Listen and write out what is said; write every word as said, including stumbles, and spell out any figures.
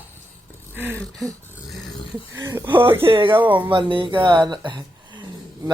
โอเคครับผมวันนี้ก็